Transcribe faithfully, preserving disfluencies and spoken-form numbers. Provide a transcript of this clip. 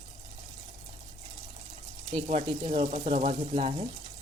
एक वाटीच्या जवळपास रवा घेतला आहे.